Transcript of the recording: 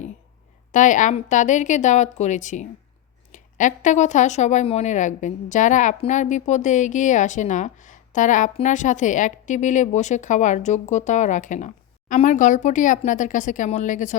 তাই তাদেরকে দাওয়াত করেছি। একটা কথা সবাই মনে রাখবেন, যারা আপনার বিপদে এগিয়ে আসে না, তারা আপনার সাথে এক টেবিলে বসে খাওয়ার যোগ্যতাও রাখে না। আমার গল্পটি আপনাদের কাছে কেমন লেগেছে?